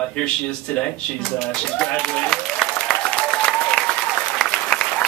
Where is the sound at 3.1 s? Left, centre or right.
Centre.